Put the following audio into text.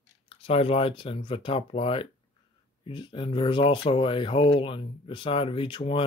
Side lights and the top light. And there's also a hole in the side of each one.